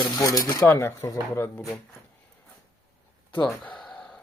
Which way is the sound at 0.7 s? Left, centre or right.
Left.